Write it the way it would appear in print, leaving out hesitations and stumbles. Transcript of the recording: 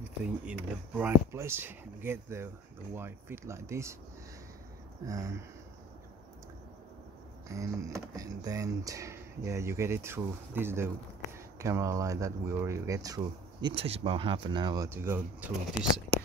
Everything in the right place and get the wire fit like this, and then yeah, you get it through. This is the camera light that we already get through. It takes about half an hour to go through this.